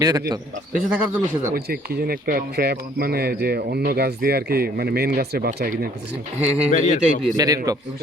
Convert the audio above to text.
বেঁচে থাকতে হবে। বেঁচে থাকার জন্য সে যাবে। ওই যে কি যেন একটা ট্র্যাপ, মানে যে অন্য গাছ দিয়ে আর কি, মানে মেইন গাছরে বাঁচায়, কি যেন একটা system। হ্যাঁ, এটাই। Barrier crop.